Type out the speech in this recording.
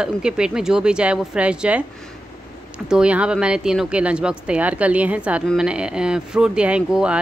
उनके पेट में जो भी जाए वो फ्रेश जाए। तो यहाँ पर मैंने तीनों के लंच बॉक्स तैयार कर लिए हैं, साथ में मैंने फ्रूट दिया है इनको।